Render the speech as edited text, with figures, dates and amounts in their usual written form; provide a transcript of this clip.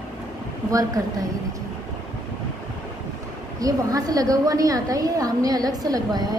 Work करता है। ये देखिए, ये वहाँ से लगा हुआ नहीं आता, ये हमने अलग से लगवाया है।